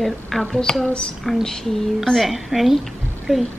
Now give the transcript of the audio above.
Applesauce on cheese. Okay, ready? 3.